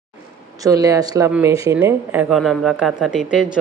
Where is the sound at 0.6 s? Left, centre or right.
Centre.